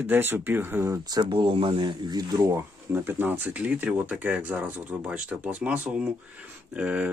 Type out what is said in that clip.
Десь це було у мене відро на 15 літрів, отаке, як зараз от ви бачите, в пластмасовому.